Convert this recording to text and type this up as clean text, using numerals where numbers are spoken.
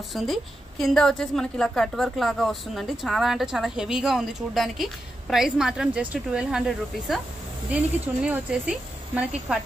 వస్తుంది. కింద వచ్చేసి మనకి ఇలా కట్ వర్క్ లాగా వస్తుందండి. చాలా అంటే చాలా హెవీగా ఉంది చూడడానికి. ప్రైస్ మాత్రం జస్ట్ 1200 రూపీస్. దీనికి చున్నీ వచ్చేసి మనకి కట్.